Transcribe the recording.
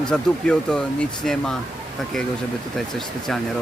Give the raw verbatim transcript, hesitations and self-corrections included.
Zadupiu to nic nie ma takiego, żeby tutaj coś specjalnie robić.